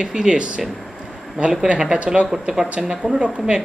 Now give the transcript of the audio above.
ফিরে এসছেন, ভালো করে হাঁটাচলাও করতে পারছেন না, কোনো রকমে।